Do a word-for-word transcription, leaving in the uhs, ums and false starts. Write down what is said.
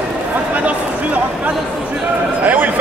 Rentre pas dans son jeu, rentre pas dans son jeu. Eh oui.